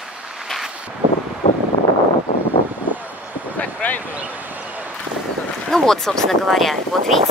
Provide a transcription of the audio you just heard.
Ну вот, собственно говоря, вот видите,